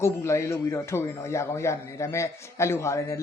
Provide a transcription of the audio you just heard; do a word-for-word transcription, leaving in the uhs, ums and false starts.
ကုတ်ပူလာလေးလုပ်ပြီးတော့ထုတ်ရင်တော့ရကောင်းရနိုင်တယ်ဒါပေမဲ့အဲ့လိုဟာလည်း။